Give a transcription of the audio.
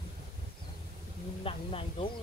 Nặng nặng cũng.